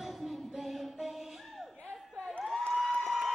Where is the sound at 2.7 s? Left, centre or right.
Centre.